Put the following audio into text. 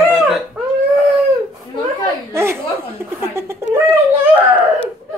今会議で小学校の会議。